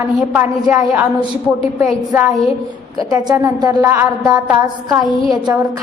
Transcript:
आणि हे पाणी जे आहे अनुशीपोटी प्यायचं आहे. त्याच्यानंतरला अर्धा तास काही याच्यावर.